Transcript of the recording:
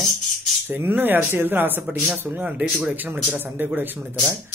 So இன்னும் யாராச்சும் எழுதுன்னு ஆசைப்பட்டீங்கன்னா சொல்லுங்க, நான் டேட்டு கூட எக்ஸ்டெண்ட் பண்ணி தரேன், சண்டே கூட எக்ஸ்டெண்ட் பண்ணி தரேன்.